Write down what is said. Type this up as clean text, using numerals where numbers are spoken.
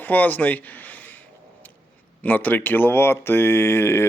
Фазний на 3 кВт.